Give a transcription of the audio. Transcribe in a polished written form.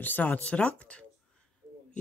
Ir sācis rakt.